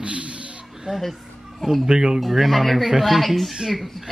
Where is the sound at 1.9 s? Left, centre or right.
Centre.